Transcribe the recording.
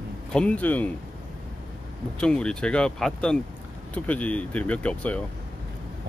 검증 목적물이 제가 봤던 투표지들이 몇 개 없어요.